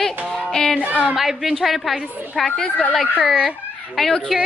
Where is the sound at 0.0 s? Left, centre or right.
Centre.